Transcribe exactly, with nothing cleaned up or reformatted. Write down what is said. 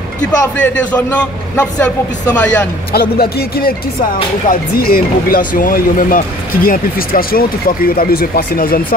Qui pas vle aider zone nan, n'a sel pompiste dans Marianne. Alors, Bouba, qui, qui, qui ça on a dit et une population, yo même qui gagne un peu de frustration, toutefois que yo ta besoin de passer dans zone ça.